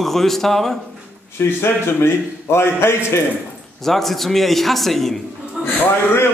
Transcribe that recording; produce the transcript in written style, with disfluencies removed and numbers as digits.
Begrüßt habe, she said to me, "I hate him." sagt sie zu mir: "Ich hasse ihn." I really